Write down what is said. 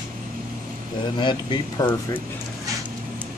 Doesn't have to be perfect.